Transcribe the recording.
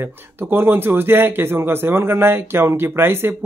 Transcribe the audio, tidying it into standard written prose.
तो कौन कौन सी औषधियाँ हैं, कैसे उनका सेवन करना है, क्या उनकी प्राइस है,